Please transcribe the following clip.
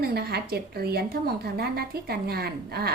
หนึ่งนะคะ7เหรียญถ้ามองทางด้านหน้าที่การงาน